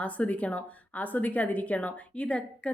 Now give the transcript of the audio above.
ആസ്വദിക്കണോ ആസ്വദിക്കാതിരിക്കണോ, ഇതൊക്കെ.